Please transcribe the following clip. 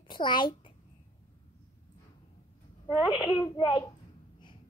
Slide. Like.